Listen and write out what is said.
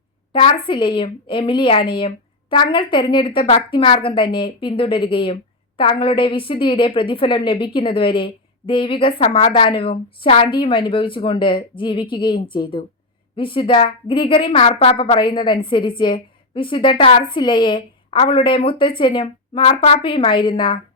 ടാർസിലയും എമിലിയാനയും തങ്ങൾ തിരഞ്ഞെടുത്ത ഭക്തിമാർഗം തന്നെ പിന്തുടരുകയും തങ്ങളുടെ വിശുദ്ധിയുടെ പ്രതിഫലം ലഭിക്കുന്നതുവരെ ദൈവിക സമാധാനവും ശാന്തിയും അനുഭവിച്ചുകൊണ്ട് ജീവിക്കുകയും ചെയ്തു. വിശുദ്ധ ഗ്രിഗറി മാർപ്പാപ്പ പറയുന്നതനുസരിച്ച് വിശുദ്ധ ടാർസിലയെ അവളുടെ മുത്തച്ഛനും മാർപ്പാപ്പയുമായിരുന്ന